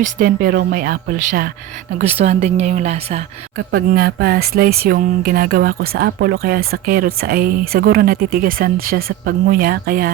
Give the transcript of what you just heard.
Juice din pero may apple siya. Nagustuhan din niya yung lasa. Kapag nga pa slice yung ginagawa ko sa apple o kaya sa carrots ay siguro natitigasan siya sa pagnguya kaya.